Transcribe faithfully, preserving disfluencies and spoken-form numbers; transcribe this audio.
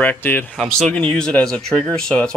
Corrected. I'm still gonna use it as a trigger, so that's